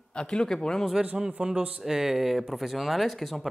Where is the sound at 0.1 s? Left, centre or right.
Left.